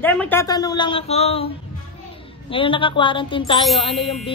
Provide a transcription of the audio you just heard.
Dahil magtatanong lang ako. Ngayon naka-quarantine tayo, ano yung